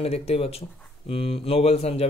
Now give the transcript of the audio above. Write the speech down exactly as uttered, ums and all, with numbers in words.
দেখতেই পাচ্ছ novels and.